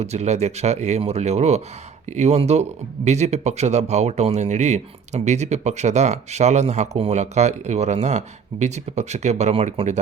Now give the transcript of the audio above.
ಜಿಲ್ಲಾಧ್ಯಕ್ಷ ಎ ಮುರಳಿ ಅವರು ಈ ಒಂದು ಬಿಜೆಪಿ ಪಕ್ಷದ ಬಾವುಟವನ್ನು ನೀಡಿ, ಬಿಜೆಪಿ ಪಕ್ಷದ ಶಾಲನ್ನು ಹಾಕುವ ಮೂಲಕ ಇವರನ್ನು ಬಿಜೆಪಿ ಪಕ್ಷಕ್ಕೆ ಬರಮಾಡಿಕೊಂಡಿದ್ದಾರೆ.